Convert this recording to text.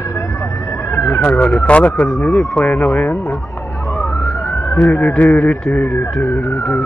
We can't go any further because there's no playing away in there. Do do do do do do do do.